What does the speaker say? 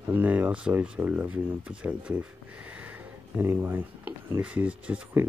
And they are so, so loving and protective. Anyway, this is just a quick